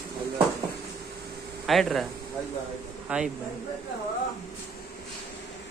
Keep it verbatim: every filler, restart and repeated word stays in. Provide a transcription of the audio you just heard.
Hydra high बा।